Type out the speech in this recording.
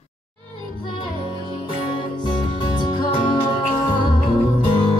Any place to call.